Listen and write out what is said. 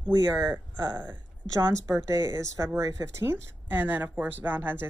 We are, John's birthday is February 15th, and then of course Valentine's Day.